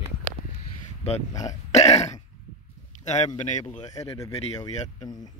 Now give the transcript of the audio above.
But I haven't been able to edit a video yet, and